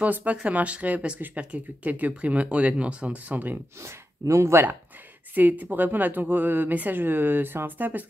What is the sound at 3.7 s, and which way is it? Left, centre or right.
Speech, right.